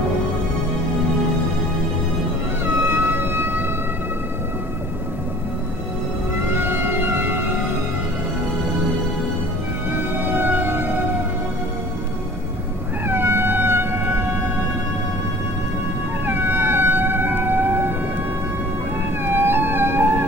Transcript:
(no speech)